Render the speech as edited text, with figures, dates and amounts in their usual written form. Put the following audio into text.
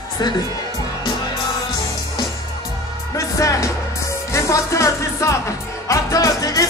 Steady. Me say, if a 30 song, a 30.